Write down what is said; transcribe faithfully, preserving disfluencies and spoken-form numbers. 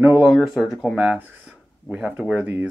No longer surgical masks. We have to wear these.